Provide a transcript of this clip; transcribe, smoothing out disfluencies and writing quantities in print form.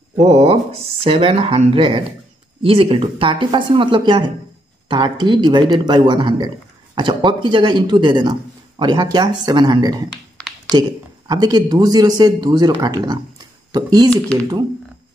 Of 700 is equal to 30% मतलब क्या है, 30 डिवाइडेड बाई 100। अच्छा, ऑफ की जगह इंटू दे देना, और यहाँ क्या है 700 है, ठीक है। अब देखिए 2 0 से 2 0 काट लेना, तो is equal to.